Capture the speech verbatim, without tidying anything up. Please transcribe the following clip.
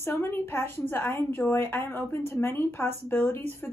So many passions that I enjoy, I am open to many possibilities for